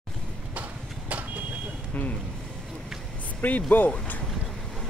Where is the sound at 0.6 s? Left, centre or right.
Right.